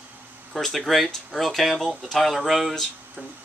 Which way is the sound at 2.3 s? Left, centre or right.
Centre.